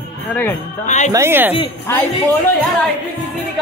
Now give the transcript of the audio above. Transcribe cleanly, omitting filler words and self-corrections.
अरे घंटा नहीं है। आई बोलो यार, IPCC।